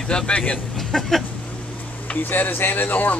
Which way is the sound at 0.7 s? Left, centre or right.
Centre.